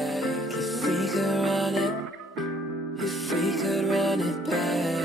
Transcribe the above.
If we could run it, if we could run it back.